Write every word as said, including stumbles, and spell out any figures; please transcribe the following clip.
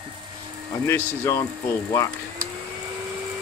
And this is on full whack.